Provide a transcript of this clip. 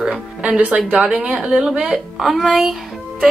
And just like dotting it a little bit on my face.